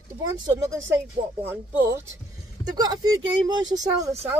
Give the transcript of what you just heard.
The one store, I'm not going to say what one, but they've got a few Game Boys for sale. They sell.